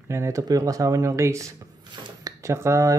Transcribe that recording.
Ayan, ito po yung kasama niyang case. Tsaka